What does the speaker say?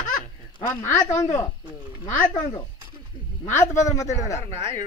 ಮಾತೊಂದು ಮಾತು ಬಂದ್ರೆ ಮಾತಾಡಿದ್ರ.